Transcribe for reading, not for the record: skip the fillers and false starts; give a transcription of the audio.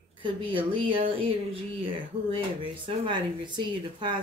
Could be a Leo energy or whoever. Somebody received a positive.